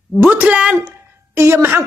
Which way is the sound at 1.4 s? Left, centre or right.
Right.